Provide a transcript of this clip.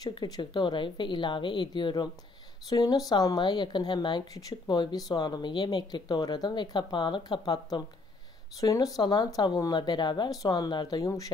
Küçük küçük doğrayıp ve ilave ediyorum. Suyunu salmaya yakın hemen küçük boy bir soğanımı yemeklik doğradım ve kapağını kapattım. Suyunu salan tavuğumla beraber soğanlar da yumuşak.